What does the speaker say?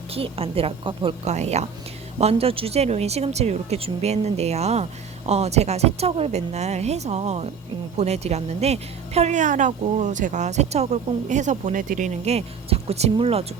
만들어 볼 거예요. 먼저 주재료인 시금치를 이렇게 준비했는데요. 제가 세척을 맨날 해서 보내드렸는데 편리하라고 제가 세척을 꼭 해서 보내드리는 게 자꾸 짓물러지고.